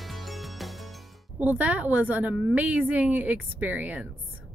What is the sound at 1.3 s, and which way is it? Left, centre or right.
A woman's voice, right.